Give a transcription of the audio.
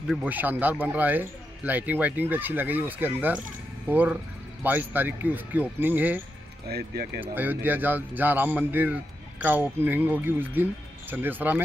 भी बहुत शानदार बन रहा है, लाइटिंग वाइटिंग भी अच्छी लग रही है उसके अंदर। और 22 तारीख की उसकी ओपनिंग है अयोध्या जहाँ राम मंदिर का ओपनिंग होगी उस दिन चंदेसरा में।